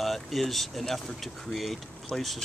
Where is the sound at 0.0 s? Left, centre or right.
Centre.